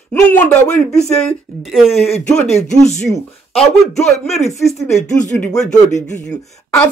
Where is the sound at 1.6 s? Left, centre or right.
Centre.